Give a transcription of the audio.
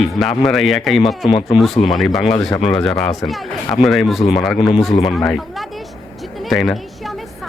না আপনারাই একাই মাত্র মাত্র মুসলমান এই বাংলাদেশে? আপনারা যারা আছেন আপনারাই মুসলমান, আর কোনো মুসলমান নাই, তাই না?